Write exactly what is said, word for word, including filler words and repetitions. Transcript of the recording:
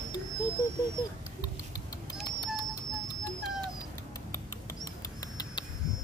Go, go, go, go.